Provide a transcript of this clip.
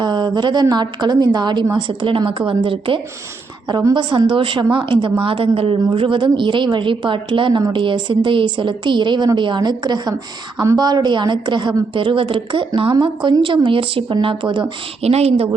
விரத நாட்களும் இந்த ஆடி மாதத்தில் நமக்கு வந்திருக்கு. ரொம்ப சந்தோஷமாக இந்த மாதங்கள் முழுவதும் இறை வழிபாட்டில் நம்முடைய சிந்தையை செலுத்தி இறைவனுடைய அனுக்கிரகம், அம்பாளுடைய அனுக்கிரகம் பெறுவதற்கு நாம் கொஞ்சம் முயற்சி பண்ணால் போதும். ஏன்னா இந்த